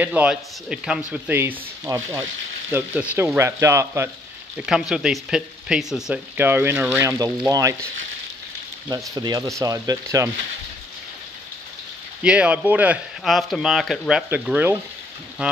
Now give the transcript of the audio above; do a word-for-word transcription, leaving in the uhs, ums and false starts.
Headlights, it comes with these, I, I, they're, they're still wrapped up, but it comes with these pit pieces that go in around the light. That's for the other side, but um, yeah, I bought a aftermarket Raptor grill.